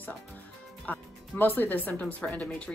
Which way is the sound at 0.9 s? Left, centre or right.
Left.